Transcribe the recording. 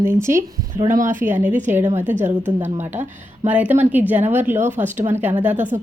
సంబంధించి రుణమాఫీ అనేది చేయడం అయితే జరుగుతుందన్నమాట. మరైతే మనకి జనవరిలో ఫస్ట్ మనకి అన్నదాత.